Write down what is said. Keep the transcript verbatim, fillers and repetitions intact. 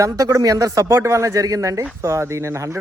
అంతా కూడా మీ అందరి సపోర్ట్ వలన జరిగిందండి. సో అది నేను హండ్రెడ్.